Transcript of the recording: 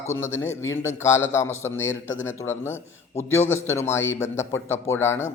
ക്കുന്നതിന് വീണ്ടും കാലതാമസം നേരിട്ടതിനെ തുടർന്ന് ഉദ്യോഗസ്ഥരുമായി ബന്ധപ്പെട്ടപ്പോഴാണ്.